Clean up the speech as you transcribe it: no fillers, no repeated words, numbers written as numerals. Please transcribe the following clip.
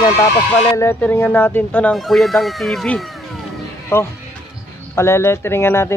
Yan, tapos paleletteringan natin to ng Kuya Dang TV. To, paleletteringan natin.